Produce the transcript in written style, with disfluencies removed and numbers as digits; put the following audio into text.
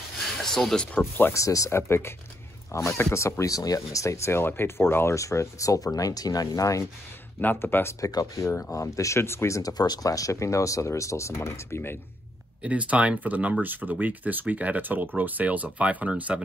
I sold this Perplexus Epic. I picked this up recently at an estate sale. I paid $4 for it. It sold for $19.99. Not the best pickup here. This should squeeze into first class shipping though, so there is still some money to be made. It is time for the numbers for the week. This week I had a total gross sales of $507.